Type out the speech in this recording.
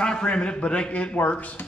Kind of primitive, but it works.